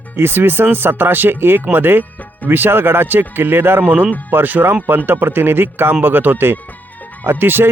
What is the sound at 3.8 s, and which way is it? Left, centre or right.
Speech, right.